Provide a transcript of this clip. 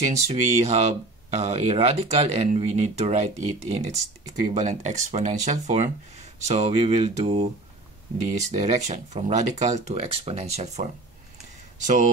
Since we have a radical and we need to write it in its equivalent exponential form, so we will do this direction from radical to exponential form. So